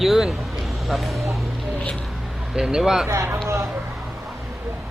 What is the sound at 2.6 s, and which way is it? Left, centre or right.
Speech, centre.